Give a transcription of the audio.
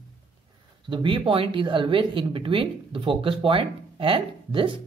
So the B point is always in between the focus point and this